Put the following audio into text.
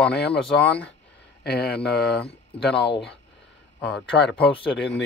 On Amazon, and then I'll try to post it in